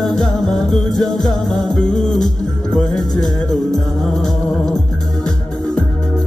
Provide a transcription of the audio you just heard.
G'a maˇ gu, jaˇ g'a maˇ gu, pawehˇ ceh oˬ laˇ.